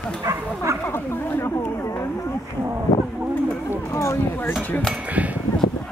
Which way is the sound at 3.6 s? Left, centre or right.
Left.